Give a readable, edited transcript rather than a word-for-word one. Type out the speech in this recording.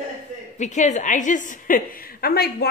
Because I'm like,